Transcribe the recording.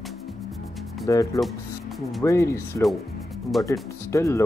That looks very slow, but it still